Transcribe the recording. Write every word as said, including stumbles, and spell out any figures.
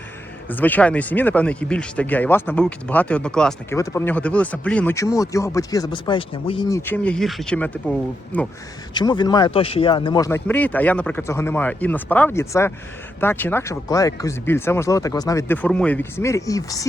Звичайної сім'ї, напевно, як і більшість, як я, і у вас там був якийсь багатий однокласник, і ви типу на нього дивилися, блін, ну чому от його батьки забезпечені, а мої ні, чим я гірший, чим я, типу, ну, чому він має то, що я не можу навіть мріяти, а я, наприклад, цього не маю. І насправді це так чи інакше викликає якусь біль. Це, можливо, так вас навіть деформує в якійсь мірі, і всі.